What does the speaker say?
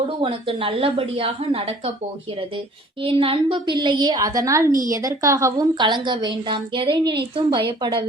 உனக்கு நல்லபடியாக நடக்கப் போகிறது. என் அன்பு பிள்ளையே, அதனால் நீ எதற்காகவும் கலங்க வேண்டாம். எதை நினைத்தும் பயப்பட.